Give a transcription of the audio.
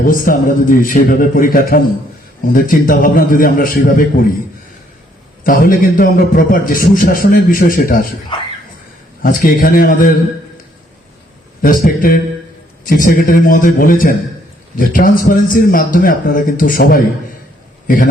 ব্যবস্থা আমরা যদি সেইভাবে পরিকাঠামো, আমাদের চিন্তা ভাবনা যদি আমরা সেইভাবে করি, তাহলে কিন্তু আমরা প্রপার যে সুশাসনের বিষয় সেটা আসবে। আজকে এখানে আমাদের respected chief secretary মহোদয় বলেছেন যে ট্রান্সপারেন্সির মাধ্যমে আপনারা কিন্তু সবাই এখানে।